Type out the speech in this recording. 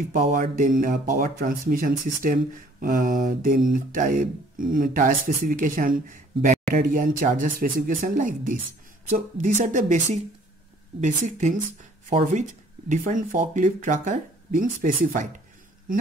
Power, then power transmission system, then tire specification, battery and charger specification, like this. So these are the basic things for which different forklift truck are being specified.